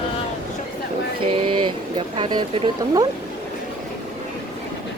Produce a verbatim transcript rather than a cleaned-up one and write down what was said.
โอเค เดี๋ยวพาเดินไปดูตรงนู้น